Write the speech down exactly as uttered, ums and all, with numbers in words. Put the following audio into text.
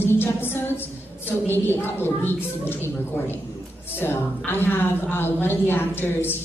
Each episodes, so maybe a couple of weeks in between recording. So I have uh, one of the actors.